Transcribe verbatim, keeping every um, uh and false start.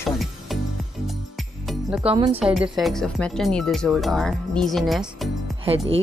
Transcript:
The common side effects of metronidazole are dizziness, headache,